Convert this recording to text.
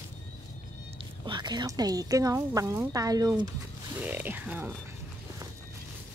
Wow, cái gốc này cái ngón bằng ngón tay luôn. Ghê không?